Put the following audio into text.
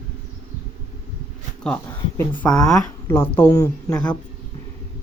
ก็เป็นฝาหลอดตรงนะครับ